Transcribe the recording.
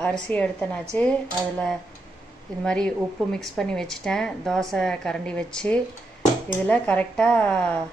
அரிசி எடுத்தனாச்சு. அதில் இது மாதிரி உப்பு மிக்ஸ் பண்ணி வச்சுட்டேன். தோசை கரண்டி வச்சு இதில் கரெக்டாக.